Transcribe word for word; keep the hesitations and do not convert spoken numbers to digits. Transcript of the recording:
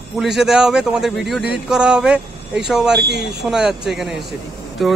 পুলিশে দেওয়া হবে, তোমাদের ভিডিও ডিলিট করা হবে, এইসব আর কি শোনা যাচ্ছে এখানে এসে। তো।